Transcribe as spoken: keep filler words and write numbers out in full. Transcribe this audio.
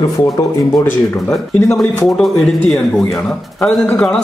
ഒരു photo import ചെയ്തിട്ടുണ്ട്. ഇനി നമ്മൾ ഈ ഫോട്ടോ എഡിറ്റ് ചെയ്യാൻ പോവുകയാണ്. അത് നിങ്ങൾക്ക് കാണാൻ.